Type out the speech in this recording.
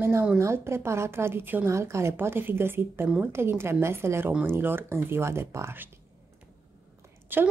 Un alt preparat tradițional care poate fi găsit pe multe dintre mesele românilor în ziua de Paști. Cel